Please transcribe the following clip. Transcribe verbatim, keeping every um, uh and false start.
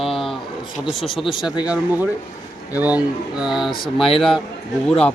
সদস্য সদস্যা থেকে আরম্ভ করে এবং মায়েরা, বুবুরা।